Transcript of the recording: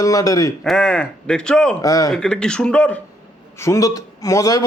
না টেরি। হ্যাঁ, দেখছো? হ্যাঁ। এটা কি সুন্দর। সুন্দর, মজা অইবো।